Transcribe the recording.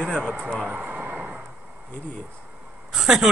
Did have a clock. Idiot. I don't.